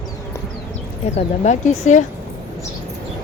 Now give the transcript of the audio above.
એકાદા બાકી છે.